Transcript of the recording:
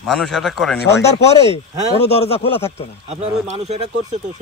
মানুষ অ্যাটাক করেনি? সন্ধ্যার পরে কোনো দরজা খোলা থাকতো না। আপনার ওই মানুষ এটা করছে তো।